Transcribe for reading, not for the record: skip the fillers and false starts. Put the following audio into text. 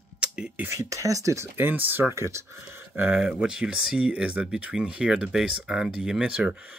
If you test it in circuit, what you'll see is that between here, the base and the emitter,